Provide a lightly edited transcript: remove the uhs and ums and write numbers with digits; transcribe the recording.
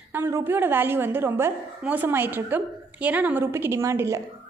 நம்ம ருப்பியோட வேல்யூ வந்து ரொம்ப மோசமாயிட்டிருக்கு. ஏன்னா நம்ம ருப்பிக்கு டிமாண்ட் இல்லை.